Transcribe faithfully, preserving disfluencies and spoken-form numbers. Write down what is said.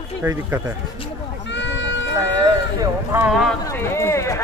कई दिक्कत है।